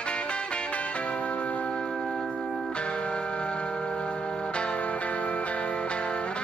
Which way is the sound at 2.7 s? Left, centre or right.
Left.